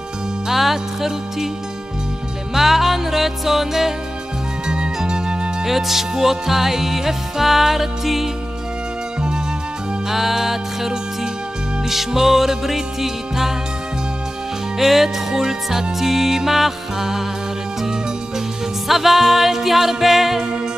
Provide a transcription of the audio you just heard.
את חירותי למען רצונך, את שבועותיי הפרתי. את חירותי לשמור בריתי איתך, את חולצתי מכרתי. סבלתי הרבה.